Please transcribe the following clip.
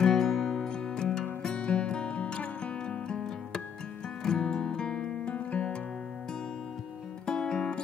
(no speech)